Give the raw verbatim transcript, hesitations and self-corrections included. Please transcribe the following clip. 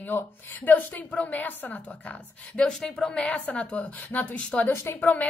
Deus tem promessa na tua casa. Deus tem promessa na tua, na tua história. Deus tem promessa.